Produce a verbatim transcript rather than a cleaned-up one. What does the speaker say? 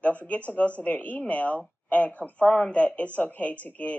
Don't forget to go to their email and confirm that it's okay to get.